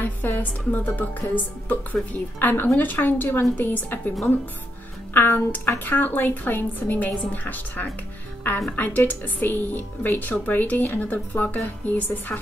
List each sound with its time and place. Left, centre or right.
0.0 s speech: left
5.1 s a woman's voice: left